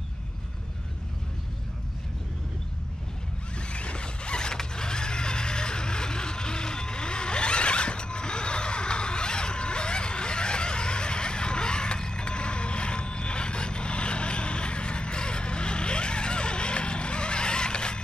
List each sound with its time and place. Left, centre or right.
3.7 s zipper: left